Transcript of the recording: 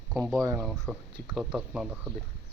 Комбайном, що тільки отак треба ходити.